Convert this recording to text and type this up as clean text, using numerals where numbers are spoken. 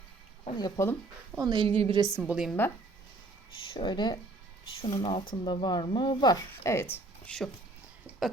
Onu yapalım. Onunla ilgili bir resim bulayım ben. Şöyle şunun altında var mı? Var. Evet. Şu.